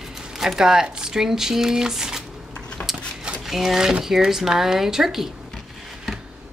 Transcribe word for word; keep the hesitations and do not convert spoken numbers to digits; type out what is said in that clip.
I've got string cheese, and here's my turkey.